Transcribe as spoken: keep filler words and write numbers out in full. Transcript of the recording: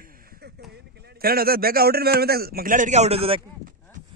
खिलाड़ी होता है बैक आउट में खिलाड़ी के आउट होता है।